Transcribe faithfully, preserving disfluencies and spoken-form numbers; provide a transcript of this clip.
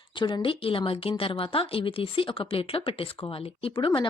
చూడండి, ఇలా మగ్గిన తర్వాత ఇవి తీసి ఒక ప్లేట్లో పెట్టేసుకోవాలి. ఇప్పుడు మనం.